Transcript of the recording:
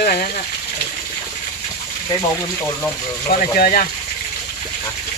Cái bông nó tô nó. Con này chưa nha.